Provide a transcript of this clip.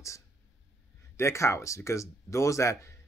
They're cowards because those that